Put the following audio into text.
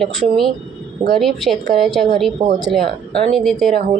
लक्ष्मी गरीब शेतकऱ्याच्या घरी पोहोचल्या आणि तिथे राहू.